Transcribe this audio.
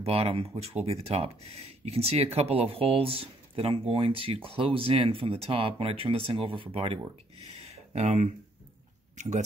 Bottom, which will be the top. You can see a couple of holes that I'm going to close in from the top when I turn this thing over for bodywork. I've got